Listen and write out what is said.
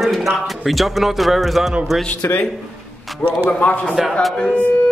We jumping off the Verrazano Bridge today, where all the mafia stuff happens.